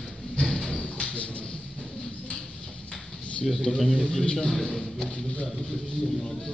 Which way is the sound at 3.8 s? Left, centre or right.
Right.